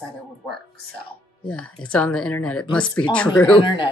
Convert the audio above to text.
Said it would work, so. Yeah, it's on the internet. It must be true. On the internet.